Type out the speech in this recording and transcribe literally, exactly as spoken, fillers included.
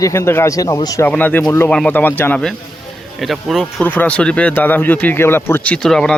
যেখান থেকে আছেন অবশ্যই আপনাদের মূল্যবান মতামত জানাবেন। এটা পুরো ফুরফুরা শরীফের দাদা হুজুর পীর কেবলা পুরো চিত্র আপনার।